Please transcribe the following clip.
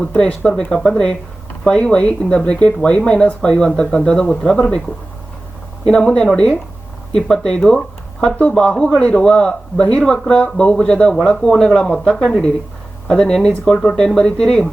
ಉತ್ತರ ಎಷ್ಟು ಬರಬೇಕಪ್ಪ ಅಂದರೆ 5y in the bracket y minus 5 ಅಂತಕ್ಕಂಥದ್ದು ಉತ್ತರ ಬರಬೇಕು. ಇನ್ನು ಮುಂದೆ ನೋಡಿ, 25. 10 ಬಾಹುಗಳಿರುವ ಬಹಿರ್ವಕ್ರ ಬಹುಭುಜದ ಒಳಕೋನಗಳ ಮೊತ್ತ ಕಂಡುಹಿಡಿಯಿರಿ. ಅದನ್ನು n is to 10 ಬರಿತೀರಿ.